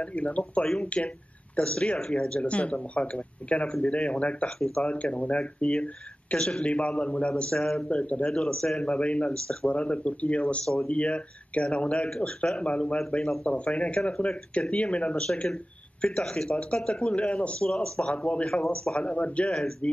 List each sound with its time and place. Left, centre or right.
0.0 s speech: left
7.5 s speech: centre
7.9 s speech: left
8.4 s speech: centre
8.8 s speech: left
13.2 s speech: centre
13.5 s speech: left